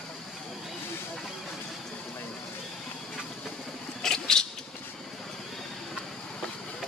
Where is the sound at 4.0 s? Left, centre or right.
Centre.